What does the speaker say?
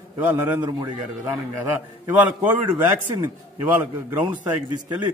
ఇవాళ నరేంద్ర మోడీ గారి విధానం కదా. ఇవాళ కోవిడ్ వ్యాక్సిన్ ఇవాళ గ్రౌండ్ స్థాయికి తీసుకెళ్లి.